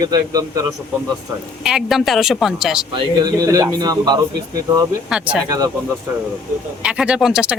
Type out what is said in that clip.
এটা একদম 1350 টাকা। একদম 1350। পাইকারি নিলে মিনিমাম 12 পিস নিতে হবে। আচ্ছা। 1050 টাকা করে। 1050 টাকা।